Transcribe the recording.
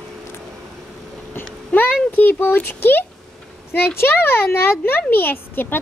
Маленькие паучки сначала на одном месте,